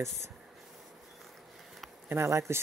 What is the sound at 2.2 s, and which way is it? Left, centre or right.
Speech, right.